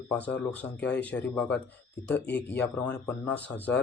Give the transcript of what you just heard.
5,000 लोकसंख्या आहे शहरी भागात, तिथं एक, याप्रमाणे 50,000.